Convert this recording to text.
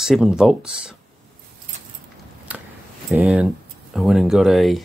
7 volts, and I went and got a